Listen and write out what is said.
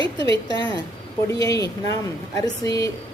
அரைத்து வைத்த பொடியை நாம் அரிசி